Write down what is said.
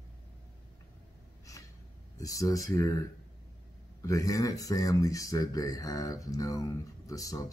It says here, the Hinnant family said they have known the